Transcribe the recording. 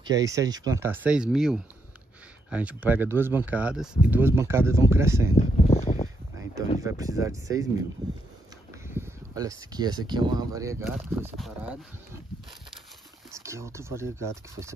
Que aí se a gente plantar 6 mil, a gente pega duas bancadas e duas bancadas vão crescendo, né? Então a gente vai precisar de 6 mil. Olha essa aqui é uma variegata que foi separada. Esse aqui é outro variegado que foi separado.